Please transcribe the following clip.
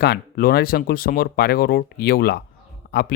ठिकाण लोणारी संकुल समोर, पारेगाव रोड, येवला. आपले.